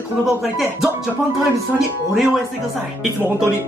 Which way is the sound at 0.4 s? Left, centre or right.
Centre.